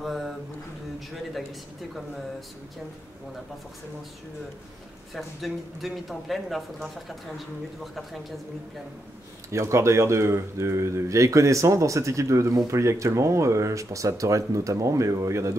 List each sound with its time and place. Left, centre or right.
0.0 s a sound: centre
5.1 s speech: centre
9.5 s speech: right